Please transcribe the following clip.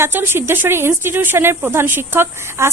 চাঁচল সিদ্ধেশ্বরী ইনস্টিটিউশনের প্রধান শিক্ষক।